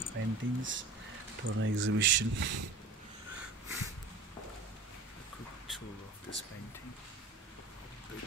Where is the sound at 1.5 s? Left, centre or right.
Right.